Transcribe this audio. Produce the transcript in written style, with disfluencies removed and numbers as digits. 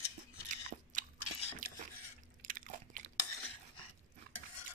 (no speech)